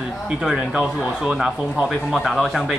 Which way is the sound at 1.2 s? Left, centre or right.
Centre.